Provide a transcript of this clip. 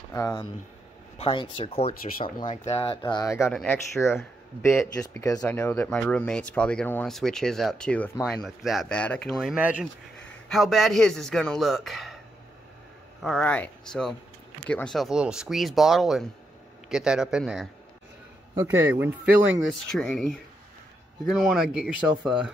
Pints or quarts or something like that. I got an extra bit just because I know that my roommate's probably going to want to switch his out too if mine looked that bad. I can only imagine how bad his is going to look. Alright, so get myself a little squeeze bottle and get that up in there. Okay, when filling this tranny, you're going to want to get yourself a